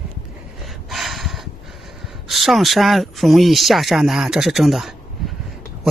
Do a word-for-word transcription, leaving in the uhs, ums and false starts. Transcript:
上山容易下山难，这是真的。我。